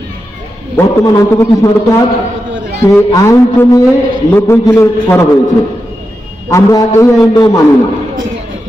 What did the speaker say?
বর্তমান অন্তর্বর্তী সরকার সেই আইন কমিয়ে 90 দিনের করা হয়েছে। আমরা এই আইনটাও মানি না।